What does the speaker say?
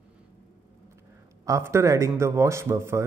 After adding the wash buffer,